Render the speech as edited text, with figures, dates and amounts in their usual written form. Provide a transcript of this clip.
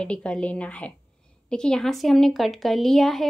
Ready कर लेना है। देखिए यहाँ से हमने कट कर लिया है।